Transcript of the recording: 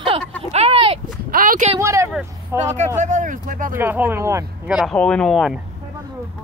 All right. Okay, whatever. No, okay, play by the rules. Play by the rules. You got a hole in one. You got a hole in one. Play by the rules.